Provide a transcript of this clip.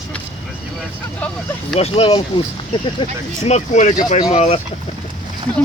Вошла во вкус. Смаколика поймала.